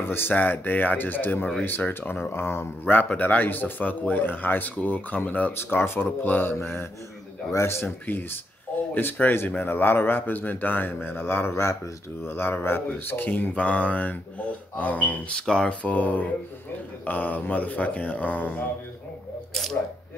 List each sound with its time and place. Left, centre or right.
0.0 s a man's voice: left
3.1 s a man's voice: left
19.5 s speech: centre